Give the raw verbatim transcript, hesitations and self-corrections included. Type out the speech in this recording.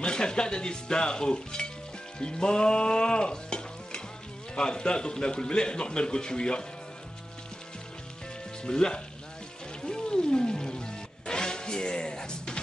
ما كاش كاع غادي يصدقوا يما. هكذا دوك ناكل مليح، نروح نرقد شوية. بسم الله. Yeah.